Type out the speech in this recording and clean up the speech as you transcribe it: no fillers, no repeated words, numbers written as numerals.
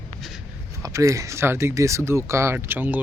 বাপরে, চারদিক দিয়ে শুধু কাঠ জঙ্গল।